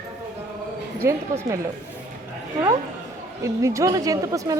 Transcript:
ಜೇನುತುಪ್ಪ ಸ್ಮೆಲ್ಲು. ಇದು ನಿಜವಾಗ್ಲೂ ಜೇನುತುಪ್ಪ ಸ್ಮೆಲ್.